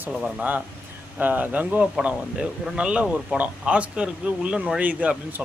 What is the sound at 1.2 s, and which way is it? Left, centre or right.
Speech, right.